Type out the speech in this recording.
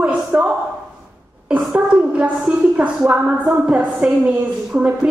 Questo è stato in classifica su Amazon per 6 mesi come